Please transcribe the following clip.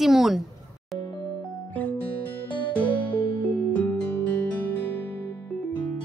Timoun.